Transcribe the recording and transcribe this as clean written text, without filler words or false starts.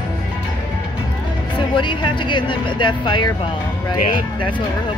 So what do you have to get in that fireball, right? Yeah. That's what we're hoping.